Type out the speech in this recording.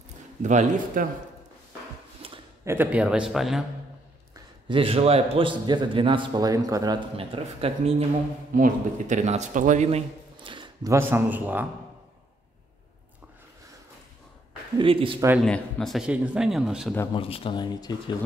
Два лифта. Это первая спальня. Здесь жилая площадь где-то 12,5 квадратных метров, как минимум. Может быть и 13,5. Два санузла. Вид из спальни на соседнее здание, но сюда можно установить эти.